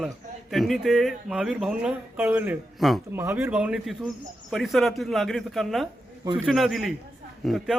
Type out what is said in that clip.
त्यांनी ते महावीर भाऊंना कळवले. तर महावीर भाऊंनी तिथून परिसरातील नागरिकांना सूचना दिली. तर त्या.